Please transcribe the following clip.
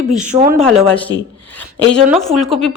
ভীষণ ভালোবাসি, এই জন্য ফুলকপি।